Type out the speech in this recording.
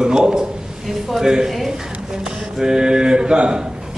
איפה? כאן.